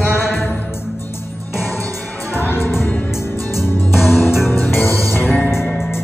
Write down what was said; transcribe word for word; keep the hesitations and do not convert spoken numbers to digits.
Time.